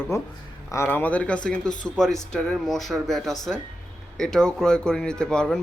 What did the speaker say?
আর আমাদের কাছে কিন্তু সুপার স্টারের মশার ব্যাট আছে, এটাও ক্রয় করে নিতে পারবেন।